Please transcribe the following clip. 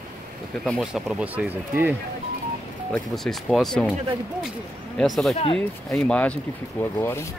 Vou tentar mostrar para vocês aqui, para que vocês possam... Essa daqui é a imagem que ficou agora.